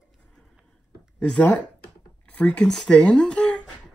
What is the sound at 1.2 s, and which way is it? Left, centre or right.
Speech, centre.